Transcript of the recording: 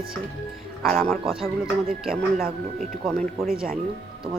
আর আমার কথাগুলো তোমাদের কেমন লাগলো একটু কমেন্ট করে জানিও। তোমাদের।